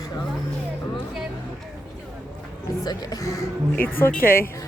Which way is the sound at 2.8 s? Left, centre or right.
Left.